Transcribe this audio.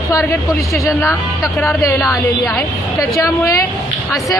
Swargate police स्टेशनला तक्रार द्यायला आलेली आहे. त्याच्यामुळे असे